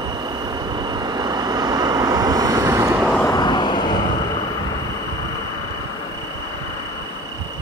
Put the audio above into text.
(no speech)